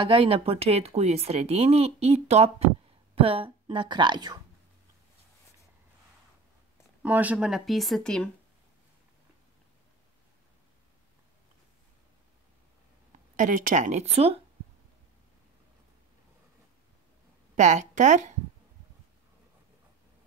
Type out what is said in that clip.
I na početku i u sredini i top P na kraju. Možemo napisati rečenicu: Petar.